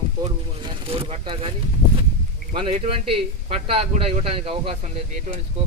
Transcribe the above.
పోడు భూములు కానీ పోడు పట్టా కానీ మనం ఎటువంటి పట్టా కూడా ఇవ్వడానికి అవకాశం లేదు, ఎటువంటి స్కోప్.